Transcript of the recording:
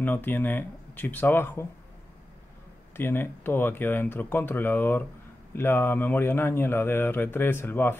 No tiene chips abajo, tiene todo aquí adentro, controlador, la memoria NAND, la DDR3, el buffer.